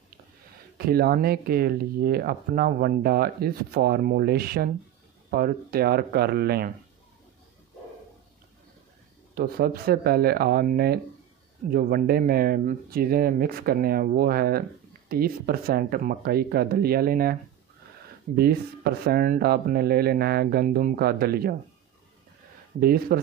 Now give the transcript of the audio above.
खिलाने के लिए अपना वंडा इस फार्मूलेशन पर तैयार कर लें। तो सबसे पहले आपने जो वंडे में चीज़ें मिक्स करनी है वो है 30% मकई का दलिया लेना है, 20% आपने ले लेना है गंदम का दलिया, 20।